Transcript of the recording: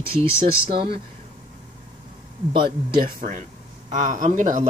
system, but different. I'm gonna